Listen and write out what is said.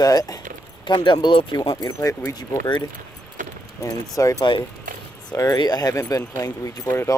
That. Comment down below if you want me to play the Ouija board. And sorry I haven't been playing the Ouija board at all.